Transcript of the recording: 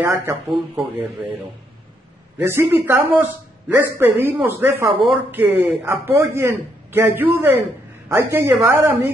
Acapulco, Guerrero. Les invitamos, les pedimos de favor que apoyen, que ayuden. Hay que llevar, amigos.